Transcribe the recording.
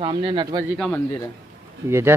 सामने नटवर जी का मंदिर है। ये।